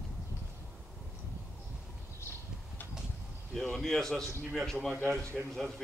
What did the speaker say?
Η αιωνία σας η μνήμη, αξιομακάριστοι, Χέρμης.